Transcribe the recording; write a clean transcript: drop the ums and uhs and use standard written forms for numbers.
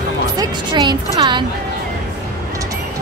6 trains, come on.